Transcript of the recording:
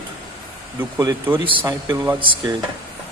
Do coletor e sai pelo lado esquerdo.